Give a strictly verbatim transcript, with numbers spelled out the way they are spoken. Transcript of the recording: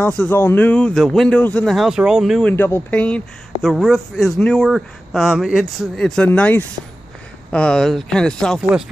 House is all new. The windows in the house are all new and double paned. The roof is newer. Um, it's, it's a nice uh, kind of southwest.